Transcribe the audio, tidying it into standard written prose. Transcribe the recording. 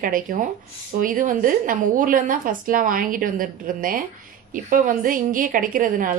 கிடைக்கும். ஸோ இது வந்து நம்ம ஊர்லேருந்து தான் ஃபஸ்ட்லாம் வாங்கிட்டு வந்துட்டு இருந்தேன். இப்போ வந்து இங்கேயே கிடைக்கிறதுனால.